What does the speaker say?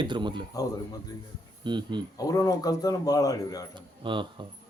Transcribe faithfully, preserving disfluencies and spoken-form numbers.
ಇದ್ರು ಮೊದಲು. ಹೌದು ರೀ, ಮೊದಲಿಂದ. ಹ್ಞೂ ಹ್ಞೂ ಅವರು ನಾವು ಕಲ್ತಾನ ಭಾಳ ಆಡೀವ್ರಿ ಆಟ. ಹಾಂ ಹಾಂ.